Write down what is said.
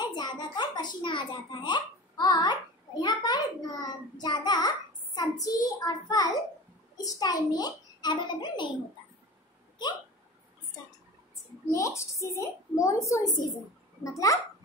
ज़्यादातर पसीना आ जाता है और यहाँ पर ज़्यादा सब्जी और फल इस टाइम में अवेलेबल नहीं होता। Okay, start. Next season monsoon season, मतलब।